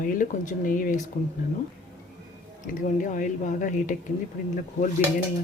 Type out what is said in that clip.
Oil కొంచెం నెయ్యి వేసుకుంటున్నాను. ఇదిగోండి, ఆయిల్ బాగా హీట్ ఎక్కింది. ఇప్పుడు ఇందులో హోల్ బిర్యానీ.